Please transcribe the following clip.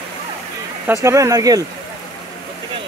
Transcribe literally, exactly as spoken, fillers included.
শ্বাস খাবেন নারকেল?